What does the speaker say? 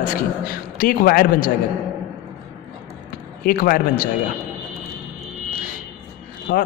इसकी, तो एक वायर बन जाएगा, एक वायर बन जाएगा। और।